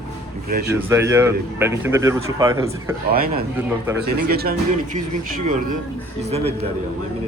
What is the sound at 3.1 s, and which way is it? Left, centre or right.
Speech, right.